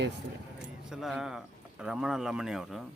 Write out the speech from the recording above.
ಈ ಸಲ ರಮಣ ಲಮಾಣಿ ಅವರು.